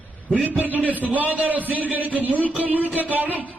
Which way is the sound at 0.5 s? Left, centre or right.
Right.